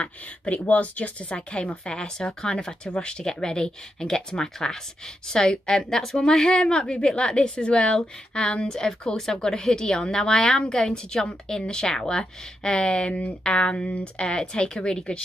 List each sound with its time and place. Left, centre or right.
0.0 s a woman's voice: left
14.2 s a woman's voice: centre